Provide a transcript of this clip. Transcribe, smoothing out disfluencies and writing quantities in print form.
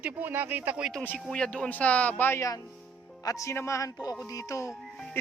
Ito po, nakita ko itong si Kuya doon sa bayan at sinamahan po ako dito.